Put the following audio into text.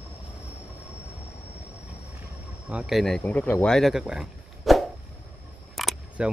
Đó, cây này cũng rất là quái đó các bạn. Sau.